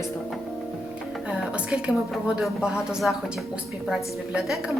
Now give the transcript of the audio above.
Виставку. Оскільки ми проводимо багато заходів у співпраці з бібліотеками,